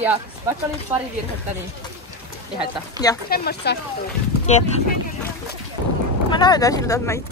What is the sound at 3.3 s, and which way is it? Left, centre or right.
Speech, left.